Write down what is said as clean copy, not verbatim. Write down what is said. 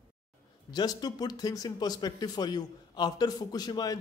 Just to put things in perspective for you, after Fukushima and